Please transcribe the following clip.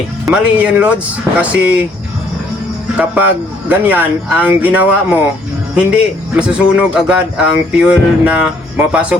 Mali yun, Lods, kasi kapag ganyan ang ginawa mo, hindi masusunog agad ang fuel na mapasok.